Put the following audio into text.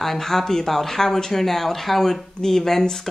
I'm happy about how it turned out, how the events